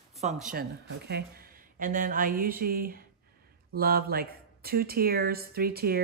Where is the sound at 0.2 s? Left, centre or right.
Right.